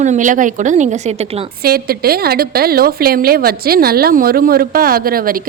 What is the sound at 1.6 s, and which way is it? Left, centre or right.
Speech, right.